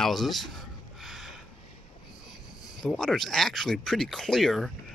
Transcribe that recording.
Houses. The water's actually pretty clear.